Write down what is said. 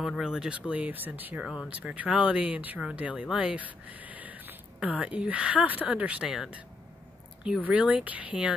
Own religious beliefs, into your own spirituality, into your own daily life, you have to understand you really can't.